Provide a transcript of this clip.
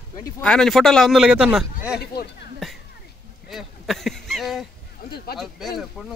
ಆಯನ ಒಂಜಿ ಫೋಟೋ ಎಲ್ಲ ಒಂದು ಲಗೆ ತನ್ನ.